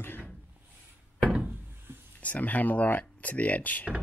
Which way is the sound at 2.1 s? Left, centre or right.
Left.